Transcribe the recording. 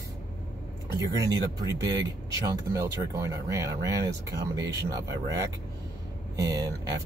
You're going to need a pretty big chunk of the military going to Iran. Iran is a combination of Iraq and